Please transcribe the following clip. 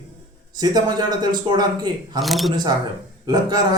సీతమ్మ జాడ తెలుసుకోవడానికి హనుమంతుని సహాయం. లంకా.